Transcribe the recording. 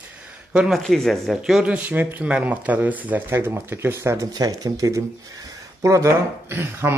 Hörmətli izləyicilər, gördüyünüz kimi bütün məlumatları sizlərə təqdimatda göstərdim, çəkdim, dedim. Burada.